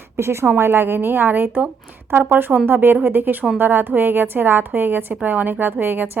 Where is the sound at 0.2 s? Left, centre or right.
Right.